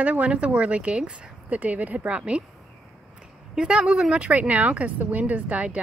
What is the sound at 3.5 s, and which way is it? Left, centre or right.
Speech, centre.